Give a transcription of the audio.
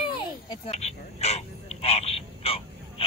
It's not. Go. Box. Go.